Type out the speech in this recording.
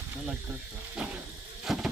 Nó là cơ sở.